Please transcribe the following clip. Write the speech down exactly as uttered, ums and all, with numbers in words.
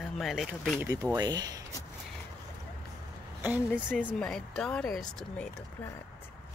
My little baby boy. And this is my daughter's tomato plant.